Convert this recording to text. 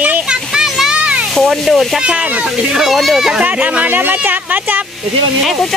โคนดูดครับท่านโคนดูดครับท่านเอามาแล้วมาจับมาจับ ให้คุณ